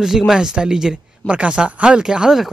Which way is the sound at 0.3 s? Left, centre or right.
Centre.